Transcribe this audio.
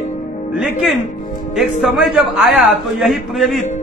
लेकिन एक समय जब आया तो यही प्रेरित।